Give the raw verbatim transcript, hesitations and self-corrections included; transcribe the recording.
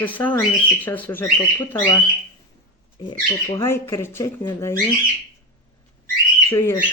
Писала, но сейчас уже попутала. І попугай кричить, не дає. Чуєш.